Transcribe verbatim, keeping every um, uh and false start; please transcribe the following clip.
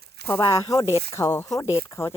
เพราะว่าเฮาเด็ดเขาเฮาเด็ดเขา